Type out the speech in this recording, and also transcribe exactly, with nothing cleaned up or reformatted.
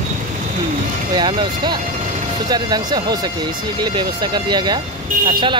वो यहाँ में उसका सुचारू ढंग से हो सके, इसी के लिए व्यवस्था कर दिया गया। अच्छा लगा।